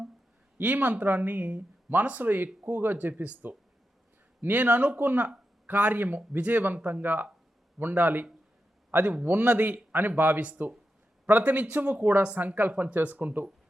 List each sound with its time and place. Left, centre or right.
0.6 s a man's voice: right